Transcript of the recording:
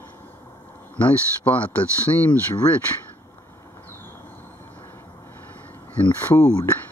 Nice spot that seems rich in food.